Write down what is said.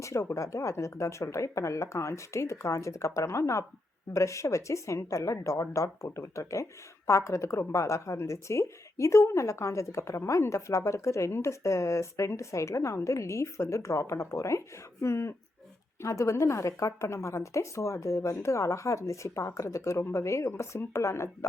காஞ்சிடக்கூடாது, அதுக்கு தான் சொல்கிறேன். இப்போ நல்லா காஞ்சிட்டு, இது காஞ்சதுக்கப்புறமா நான் ப்ரெஷ்ஷை வச்சு சென்டரில் டாட் டாட் போட்டு விட்டுருக்கேன். பார்க்குறதுக்கு ரொம்ப அழகாக இருந்துச்சு. இதுவும் நல்லா காஞ்சதுக்கப்புறமா இந்த ஃப்ளவருக்கு ரெண்டு சைடில் நான் வந்து லீஃப் வந்து ட்ரா பண்ண போகிறேன். அது வந்து நான் ரெக்கார்ட் பண்ண மறந்துட்டேன். ஸோ அது வந்து அழகாக இருந்துச்சு பார்க்குறதுக்கு ரொம்பவே. ரொம்ப சிம்பிளானது தான்.